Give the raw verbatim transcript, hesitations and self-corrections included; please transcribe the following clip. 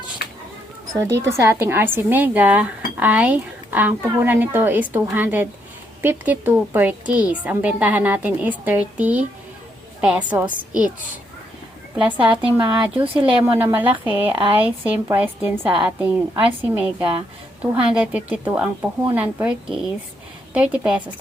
So, dito sa ating R C Mega ay ang puhunan nito is two hundred fifty-two per case. Ang bentahan natin is thirty pesos each. Plus sa ating mga Juicy Lemon na malaki ay same price din sa ating R C Mega, two hundred fifty-two ang puhunan per case, thirty pesos.